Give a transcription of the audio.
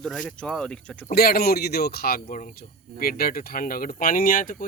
তোর হয়ে চ ওদিক চ। দে একটা মুরগি দেবো, খাক বরঞ্চ, পেটটা একটু ঠান্ডা হোক। একটু পানি নিয়ে আয় তো। কই।